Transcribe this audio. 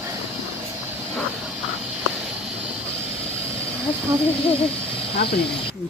சாப்பிடுங்க.